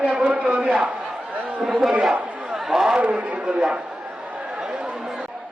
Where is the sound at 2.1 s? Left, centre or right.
Right.